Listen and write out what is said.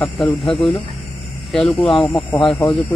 সাপডাল উদ্ধাৰ কৰিলোঁ। তেওঁলোকো আমাক সহায় সহযোগ।